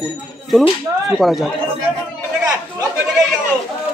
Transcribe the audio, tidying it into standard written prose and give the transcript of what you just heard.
চলুন শুরু করা যাক।